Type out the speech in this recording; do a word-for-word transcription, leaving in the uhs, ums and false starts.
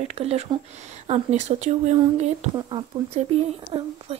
Colour हो आपने सोचे हुए होंगे तो आप उनसे भी वही।